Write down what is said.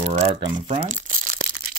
Zoroark on the front.